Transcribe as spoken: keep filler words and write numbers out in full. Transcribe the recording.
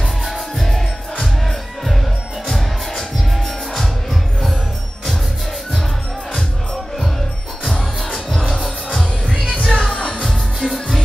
Bring it, y'all.